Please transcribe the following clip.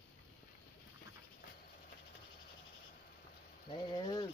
Đây.